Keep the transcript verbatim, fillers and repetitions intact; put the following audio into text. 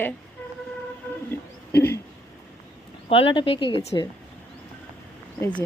করলাটা পেকে গেছে, এই যে।